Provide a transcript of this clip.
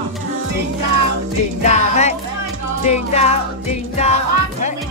ดิ่งดาวดิ่งดาวเฮ้ย ดิ่งดาวดิ่งดาวเฮ้ย